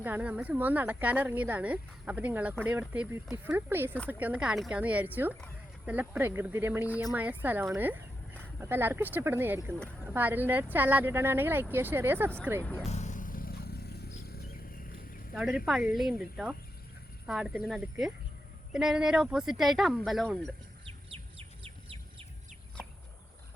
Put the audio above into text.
ഇതാണ് നമ്മൾ ചുമ്മാ നടക്കാൻ ഇറങ്ങിയതാണ്. അപ്പോൾ നിങ്ങളെ കൂടെ ഇവിടുത്തെ ബ്യൂട്ടിഫുൾ പ്ലേസസ് ഒക്കെ ഒന്ന് കാണിക്കാമെന്ന് വിചാരിച്ചു. നല്ല പ്രകൃതി രമണീയമായ സ്ഥലമാണ്. അപ്പോൾ എല്ലാവർക്കും ഇഷ്ടപ്പെടുന്ന വിചാരിക്കുന്നു. അപ്പോൾ ആരെങ്കിലും ചാനൽ ആദ്യമായിട്ടാണെങ്കിൽ ലൈക്ക് ചെയ്യുക, ഷെയർ ചെയ്യുക, സബ്സ്ക്രൈബ് ചെയ്യുക. അവിടെ ഒരു പള്ളി ഉണ്ട് കേട്ടോ, പാടത്തിന്റെ നടുക്ക്. പിന്നെ അതിന് നേരെ ഓപ്പോസിറ്റായിട്ട് അമ്പലമുണ്ട്.